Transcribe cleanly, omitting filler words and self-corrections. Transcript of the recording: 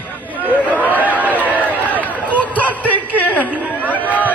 কোথা থেকে এলো?